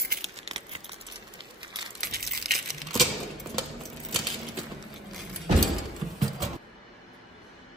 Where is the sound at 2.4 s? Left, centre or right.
Centre.